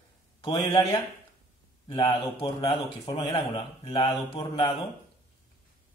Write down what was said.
¿Cómo hay el área? Lado por lado, que forman el ángulo. Lado por lado.